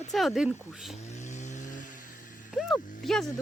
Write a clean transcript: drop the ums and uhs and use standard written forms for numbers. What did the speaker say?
Це один кущ. Ну, я задоволена.